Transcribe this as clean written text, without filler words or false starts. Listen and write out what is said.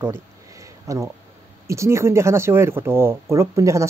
通り。1、2分で話し終えることを5、6分で話